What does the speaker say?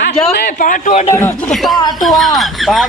તમે પાટો અડાડો છો તો પાટો આ.